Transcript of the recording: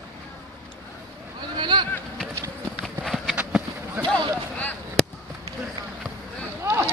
Haydi beyler.